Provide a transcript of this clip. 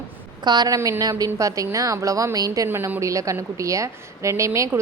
காரணம் என்ன அப்படின்னு பார்த்தீங்கன்னா, அவ்வளோவா மெயின்டைன் பண்ண முடியல கன்றுக்குட்டியை. ரெண்டையுமே.